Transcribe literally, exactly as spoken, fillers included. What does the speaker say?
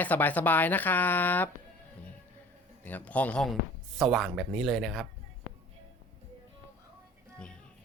สบายๆนะครับ นี่ นะครับห้องห้องสว่างแบบนี้เลยนะครับ นี่